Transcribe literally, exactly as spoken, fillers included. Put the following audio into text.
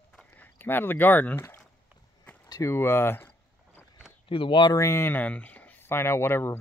Came out of the garden to uh, do the watering and find out whatever.